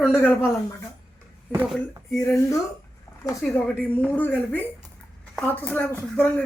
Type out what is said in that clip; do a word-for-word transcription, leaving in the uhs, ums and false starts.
రెండు కలపాలన్నమాట. ఇది ఒక ఈ రెండు ప్లస్ ఇది ఒకటి, మూడు కలిపి పాత స్లాబ్ శుభ్రంగా.